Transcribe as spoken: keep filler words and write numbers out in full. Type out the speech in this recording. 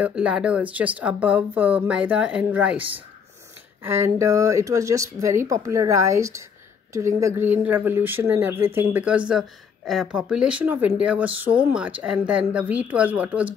Ladder is just above uh, maida and rice. And uh, it was just very popularized during the Green Revolution and everything, because the uh, population of India was so much, and then the wheat was what was